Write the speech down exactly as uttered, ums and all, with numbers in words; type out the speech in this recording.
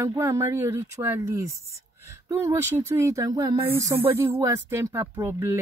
And go and marry a ritualist. Don't rush into it and go and marry somebody who has temper problem.